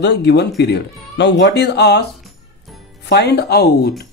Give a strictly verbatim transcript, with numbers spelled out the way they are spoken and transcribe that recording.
The given period. Now what is asked? Find out.